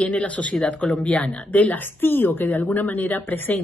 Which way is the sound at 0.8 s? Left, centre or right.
Left.